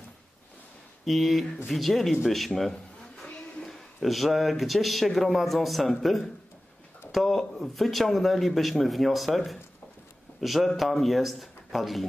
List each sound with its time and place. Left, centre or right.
1.0 s speech: centre